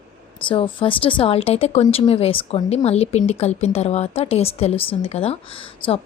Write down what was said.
So first salt అయితే కొంచెమే వేసుకోండి, మళ్ళీ పిండి కలిపిన తర్వాత టేస్ట్ తెలుస్తుంది కదా. సో.